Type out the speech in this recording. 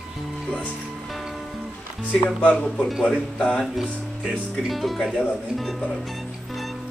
Plástico. Sin embargo, por 40 años he escrito calladamente para mí.